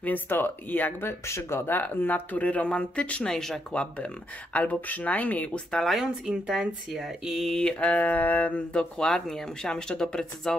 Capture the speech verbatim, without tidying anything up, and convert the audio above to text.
Więc to jakby przygoda natury romantycznej, rzekłabym, albo przynajmniej ustalając intencje i e, dokładnie, musiałam jeszcze doprecyzować,